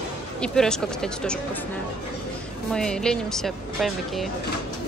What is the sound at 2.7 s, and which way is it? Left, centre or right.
Speech, centre.